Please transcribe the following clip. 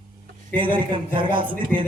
పేదరికం జరగాల్సింది.